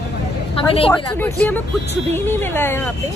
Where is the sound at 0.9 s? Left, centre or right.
Centre.